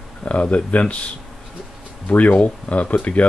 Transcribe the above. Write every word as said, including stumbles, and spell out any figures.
uh, that Vince Briel uh, put together.